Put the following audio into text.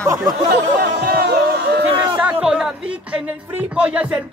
Si me saco la dick en el free voy a ser.